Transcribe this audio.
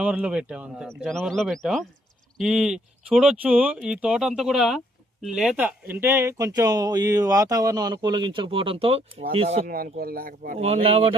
జనవరిలో పెట్టాం అంతే, జనవరిలో పెట్టాం. ఈ చూడొచ్చు, ఈ తోట అంతా కూడా లేత, అంటే కొంచెం ఈ వాతావరణం అనుకూలించకపోవడంతో వాతావరణం అనుకూలం లేకపోవడం.